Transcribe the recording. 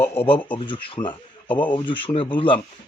অভাব অভিযোগ শোনা, অভাব অভিযোগ শুনে বুঝলাম।